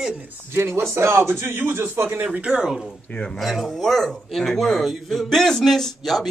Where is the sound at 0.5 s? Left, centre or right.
Right.